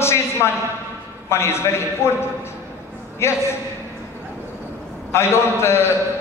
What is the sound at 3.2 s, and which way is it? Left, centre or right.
Speech, left.